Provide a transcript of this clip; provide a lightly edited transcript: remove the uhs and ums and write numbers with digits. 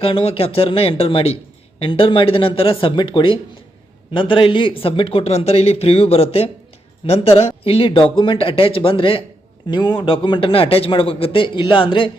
ಕಾಣುವ ಕ್ಯಾಪ್ಚರನ್ನು ಎಂಟರ್ ಮಾಡಿ. ಎಂಟರ್ ಮಾಡಿದ ನಂತರ ಸಬ್ಮಿಟ್ ಕೊಡಿ. ನಂತರ ಇಲ್ಲಿ ಸಬ್ಮಿಟ್ ಕೊಟ್ಟ ನಂತರ ಇಲ್ಲಿ ಪ್ರಿವ್ಯೂ ಬರುತ್ತೆ. ನಂತರ ಇಲ್ಲಿ ಡಾಕ್ಯುಮೆಂಟ್ ಅಟ್ಯಾಚ್ ಬಂದರೆ ನೀವು ಡಾಕ್ಯುಮೆಂಟನ್ನು ಅಟ್ಯಾಚ್ ಮಾಡಬೇಕಾಗುತ್ತೆ. ಇಲ್ಲ ಅಂದರೆ.